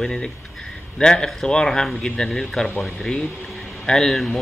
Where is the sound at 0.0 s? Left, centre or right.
Centre.